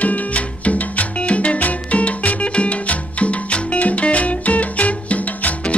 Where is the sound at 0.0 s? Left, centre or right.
Left.